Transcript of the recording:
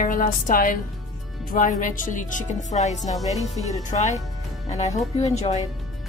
Kerala style dry red chili chicken fry is now ready for you to try, and I hope you enjoy it.